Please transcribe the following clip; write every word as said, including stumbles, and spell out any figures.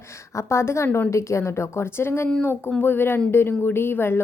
അപ്പോൾ അത് കണ്ടുകൊണ്ടിരിക്കുകയാണ് കേട്ടോ. കുറച്ച് നേരം കഴിഞ്ഞ് നോക്കുമ്പോൾ ഇവർ രണ്ടുപേരും കൂടി വെള്ളം.